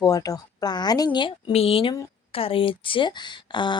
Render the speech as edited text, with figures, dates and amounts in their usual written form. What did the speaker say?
പോകാം കേട്ടോ. പ്ലാനിങ് മീനും കറി വെച്ച്.